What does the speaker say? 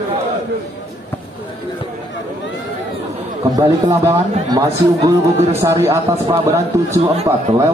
Kembali ke lapangan, masih unggul Wukirsari atas Prambanan 7-4.